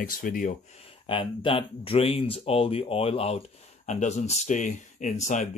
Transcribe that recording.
Next video, and that drains all the oil out and doesn't stay inside.